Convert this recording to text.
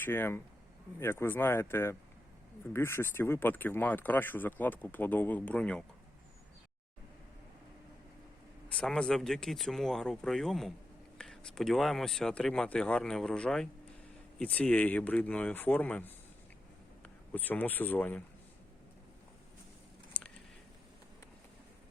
Як ви знаєте, в більшості випадків мають кращу закладку плодових бруньок. Саме завдяки цьому агроприйому сподіваємося отримати гарний врожай і цієї гібридної форми у цьому сезоні.